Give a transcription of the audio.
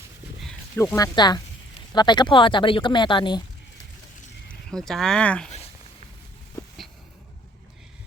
ลูกมักจ้ะ ว่าไปก็พอจ้ะ บ่ได้อยู่กับแม่ตอนนี้ จ้า